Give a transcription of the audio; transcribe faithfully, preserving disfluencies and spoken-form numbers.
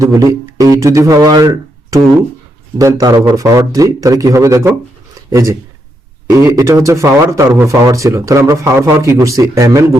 বলি a to the power two then তার উপর পাওয়ার থ্রি তাহলে কি হবে দেখো এই যে এ এটা হচ্ছে পাওয়ার তার উপর পাওয়ার ছিল তাহলে আমরা পাওয়ার পাওয়ার কি করছি এম এন।